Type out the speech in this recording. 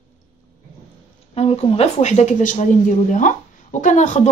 غنوريكم غير في وحده كيفاش غادي نديروا ليها. وكناخذوا.